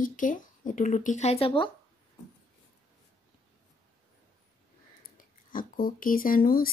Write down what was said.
K, এইটো লুটি খাই যাব। আকৌ কি জানো?